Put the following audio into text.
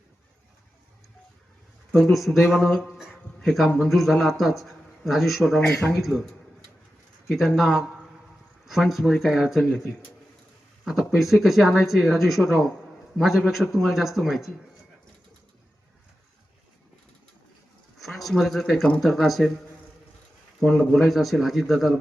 परंतु सुदैवानं हे काम मंजूर झालं. आताच राजेश्वररावांनी सांगितलं की त्यांना फंड्समध्ये काही अडचणी येतील. आता पैसे कसे आणायचे राजेश्वरराव, माझ्यापेक्षा तुम्हाला जास्त माहिती. फंड्समध्ये जर काही कमतरता असेल, कोणाला बोलायचं असेल, अजितदादाला.